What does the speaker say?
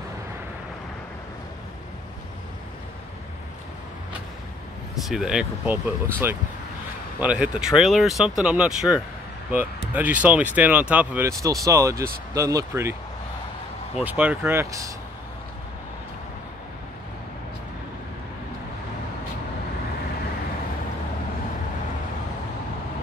See the anchor pulpit, looks like might have hit the trailer or something, I'm not sure. But as you saw me standing on top of it, it's still solid, just doesn't look pretty. More spider cracks.